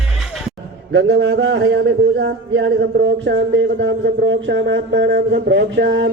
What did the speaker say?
గంగమావాహయామి పూజాద్యాని సంప్రోక్షాం దేవతాం సంప్రోక్షామాత్మానాం సంప్రోక్షాం.